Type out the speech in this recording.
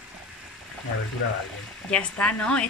La verdura va bien. Ya está, ¿no?